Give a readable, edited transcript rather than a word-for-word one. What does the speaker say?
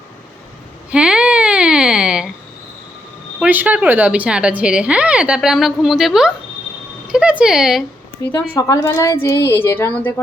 হ্যাঁ, পরিষ্কার করে দাও বিছানাটা ঝেড়ে। হ্যাঁ, তারপরে আমরা ঘুমো দেবো, ঠিক আছে? প্রীতম সকালবেলায় যেই এই যে এটার মধ্যে।